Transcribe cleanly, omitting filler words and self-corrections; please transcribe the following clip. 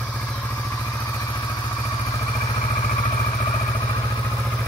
(no speech)